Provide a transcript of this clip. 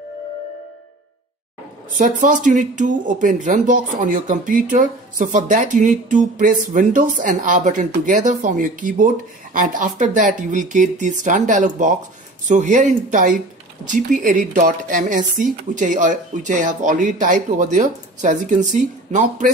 So at first you need to open Runbox on your computer. So for that you need to press Windows and R button together from your keyboard, and after that you will get this run dialog box. So here in type gpedit.msc, which I have already typed over there. So as you can see, now press